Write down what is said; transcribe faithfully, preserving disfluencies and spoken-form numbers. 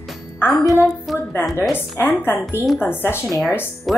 Ambulant food vendors and canteen concessionaires were